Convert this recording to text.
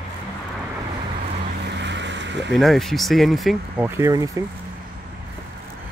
Let me know if you see anything or hear anything.